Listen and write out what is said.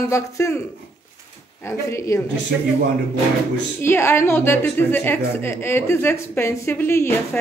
Vaccine and free illness. You said you want to buy it was Yeah, I know that it is expensively, yes.